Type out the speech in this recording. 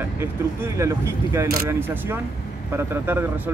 Estructura y la logística de la organización para tratar de resolver.